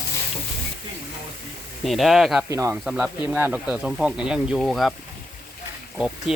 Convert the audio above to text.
นี่เด้อครับพี่น้องสำหรับทีมงานดรสมพงษ์ก็ยังอยู่ครับ กบที่